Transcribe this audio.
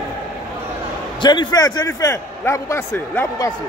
Jennifer, Jennifer, la pou pase, la pou pase.